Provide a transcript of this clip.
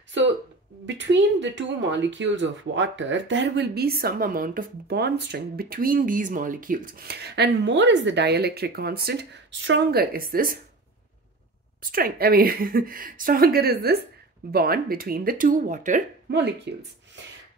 So between the two molecules of water, there will be some amount of bond strength between these molecules. And more is the dielectric constant, stronger is this strength. I mean, stronger is this bond between the two water molecules.